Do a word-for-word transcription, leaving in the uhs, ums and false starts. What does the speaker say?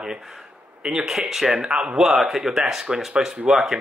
You? In your kitchen, at work, at your desk when you're supposed to be working.